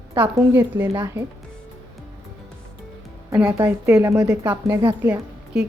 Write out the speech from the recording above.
तापून घेतलेला आहे आणि आता तेलामध्ये कापण्या घातल्या की.